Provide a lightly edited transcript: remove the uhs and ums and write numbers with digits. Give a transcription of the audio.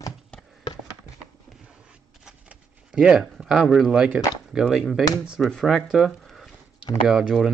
Yeah, I really like it. Got Leighton Baines, Refractor. Got Jordan.